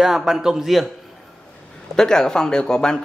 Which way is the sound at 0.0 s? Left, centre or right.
Centre.